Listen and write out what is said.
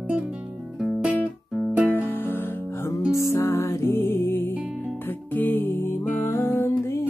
हम सारे थके मांदे।